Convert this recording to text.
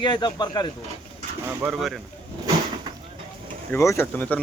घ्यायचा प्रकार आहे तो. हा, बरोबर आहे ना. हे बघू शकतो मित्रांनो.